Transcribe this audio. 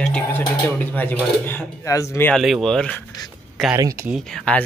टिफिनसाठी तेवढीच भाजी बनवली. आज मी आलोय वर, कारण की आज.